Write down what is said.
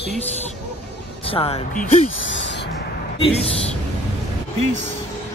Peace. Time. Peace. Peace. Peace.